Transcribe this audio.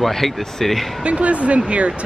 I hate this city. I think places in here